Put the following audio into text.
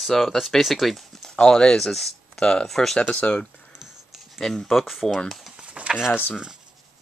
So that's basically all it is. It's the first episode in book form. And it has some.